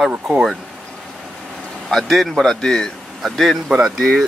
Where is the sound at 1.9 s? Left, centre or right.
Centre.